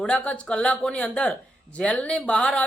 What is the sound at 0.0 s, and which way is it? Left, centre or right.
A man's voice, centre.